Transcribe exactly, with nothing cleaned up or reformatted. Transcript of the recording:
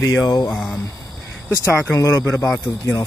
Video, um, just talking a little bit about the, you know,